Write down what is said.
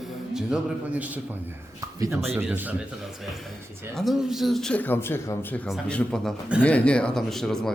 Dzień dobry, panie Szczepanie. Witam, panie serdecznie. Mirosławie, co tam słychać, panie świecie? A no, czekam, czekam, czekam, proszę pana. Nie, nie, Adam jeszcze rozmawia.